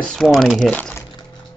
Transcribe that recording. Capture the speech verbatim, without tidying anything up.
Swanee hit.